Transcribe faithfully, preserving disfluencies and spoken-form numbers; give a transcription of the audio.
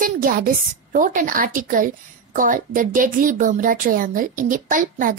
Gaddis wrote an article called The Deadly Bermuda Triangle in the Pulp magazine.